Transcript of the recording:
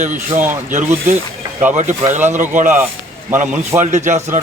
విషయం జరుగుద్ది. కాబట్టి ప్రజలందరూ కూడా మన మున్సిపాలిటీ చేస్తున్న.